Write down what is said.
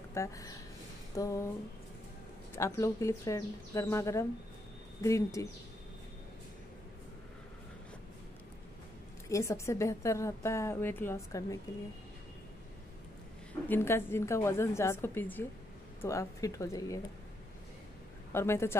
लगता है। तो आप लोगों के लिए फ्रेंड गर्मा गर्म ग्रीन टी, ये सबसे बेहतर रहता है वेट लॉस करने के लिए। जिनका जिनका वज़न ज़्यादा को पीजिए तो आप फिट हो जाइएगा। और मैं तो।